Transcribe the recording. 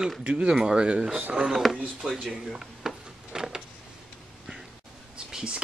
Do the Marios? I don't know, we just play Jenga. It's piece.